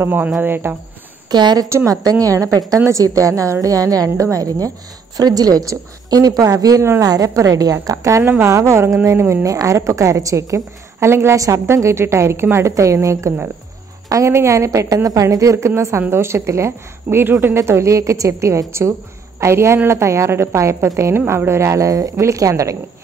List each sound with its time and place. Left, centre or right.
0.0 s speech: right
1.9 s a woman's voice: right
7.8 s a woman's voice: right
8.2 s speech: right
8.5 s speech: right
9.5 s a woman's voice: right
11.3 s a woman's voice: right
11.6 s a woman's voice: right
17.3 s a woman's voice: right